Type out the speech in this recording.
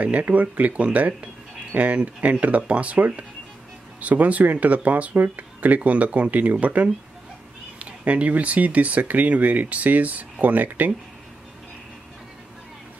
Network. Click on that and enter the password. So once you enter the password, click on the continue button and you will see this screen where it says connecting.